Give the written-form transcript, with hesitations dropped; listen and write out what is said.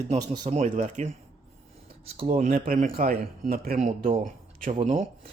Відносно самої дверки. Скло не примикає напряму до чавуну.